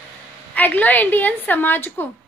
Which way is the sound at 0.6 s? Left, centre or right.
Left.